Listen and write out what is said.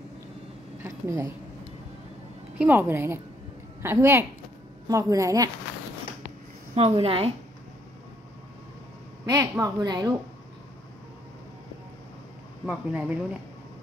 พักเหนื่อย พี่หมอกอยู่ไหนเนี่ย หาพี่แม่หมอกอยู่ไหนเนี่ย หมอกอยู่ไหน แม่หมอกอยู่ไหนลูก หมอกอยู่ไหนไม่รู้เนี่ย